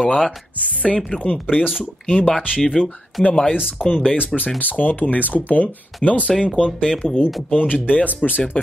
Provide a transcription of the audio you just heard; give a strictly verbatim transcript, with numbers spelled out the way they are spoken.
Lá, sempre com preço imbatível, ainda mais com dez por cento de desconto nesse cupom. Não sei em quanto tempo o cupom de dez por cento vai